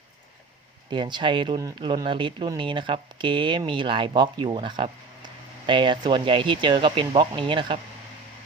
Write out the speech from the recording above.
เหรียญชัยรณฤทธิ์รุ่นนี้นะครับ เก๊มีหลายบล็อกอยู่นะครับ แต่ส่วนใหญ่ที่เจอก็เป็นบล็อกนี้นะครับ